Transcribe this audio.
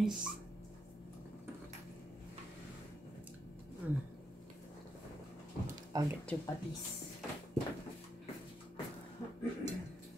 I'll get two patis.